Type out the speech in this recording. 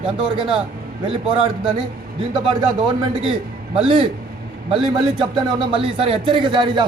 ఎంతవరకైనా వెళ్ళి పోరాడుతుందని, దీంతో పాటుగా గవర్నమెంట్కి మళ్ళీ మళ్ళీ మళ్ళీ చెప్తానే ఉన్నాం, మళ్ళీ ఈసారి హెచ్చరిక జారీ చేస్తాం.